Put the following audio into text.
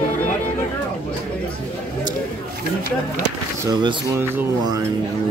So this one is the line.